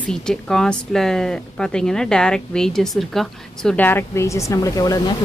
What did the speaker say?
சீட்டு காஸ்ட்டில் பார்த்தீங்கன்னா direct wages இருக்கா? So direct wages நம்மளுக்கு எவ்வளோங்க?